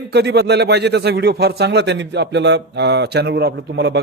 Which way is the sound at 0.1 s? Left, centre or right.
Right.